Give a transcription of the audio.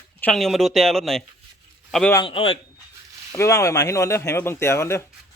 ช่างนิวมาดูแต่รถหน่อย เอาไปวางไว้หมาให้นวลเด้อให้มาเบิ่งแต่ก่อนเด้อ